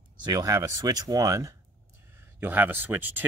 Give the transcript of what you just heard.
So you'll have a switch 1, you'll have a switch 2.